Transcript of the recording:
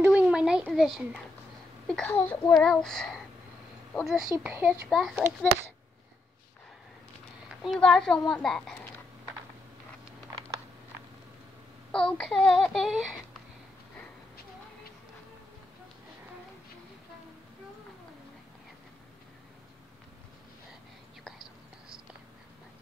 Doing my night vision because or else you'll just see pitch black like this, and you guys don't want that. Okay. You guys don't want to scare them.